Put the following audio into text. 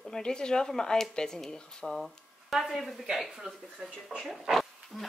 Maar dit is wel voor mijn iPad in ieder geval. Laat even bekijken voordat ik het ga judgen. Nou,